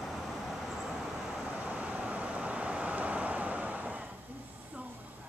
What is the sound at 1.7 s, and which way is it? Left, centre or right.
Vehicle, right.